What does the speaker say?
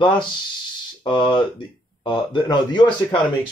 Thus, the U.S. economy,